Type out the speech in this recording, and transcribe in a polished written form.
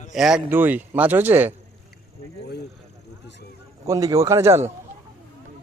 1 2 মাছ হয়েছে কোন দিকে? ওখানে জাল।